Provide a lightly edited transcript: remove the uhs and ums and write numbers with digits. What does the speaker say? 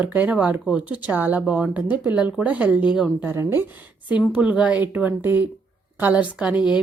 ఎవరికైనా వాడుకోవచ్చు, చాలా బాగుంటుంది. పిల్లలు కూడా హెల్తీగా ఉంటారండి. సింపుల్గా ఎటువంటి కలర్స్ కానీ ఏ